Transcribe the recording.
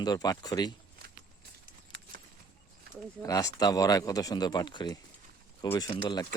সুন্দর পাটখড়ি, রাস্তা ভরায় কত সুন্দর পাটখড়ি, খুবই সুন্দর লাগতে।